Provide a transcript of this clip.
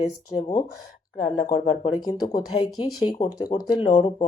Rest নেব রান্না করবার পরে, কিন্তু কোথায় কি সেই করতে করতে লড়।